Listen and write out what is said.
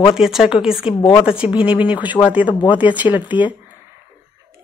बहुत ही अच्छा है, क्योंकि इसकी बहुत अच्छी भीनी भीनी खुशबू आती है तो बहुत ही अच्छी लगती है।